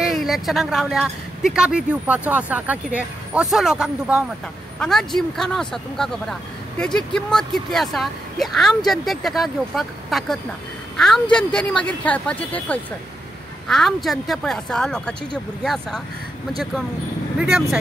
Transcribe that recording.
इलेक्शनाक रावल्या तिका बी दिवपाचो आसा काय कितें असो लोकांक दुबाव मारता. हांगा जिमखानो आसा, तुमकां खबर आहा, तेजी किंमत कितली आसा ती आम जनतेक तेका घेवपाक ताकत ना. आम जनतेनी मागीर खेळपाचें तें खंयसर? आम जनते पळय आसा, लोकांचे जे भुरगे आसा म्हणजे मिडियम सायज.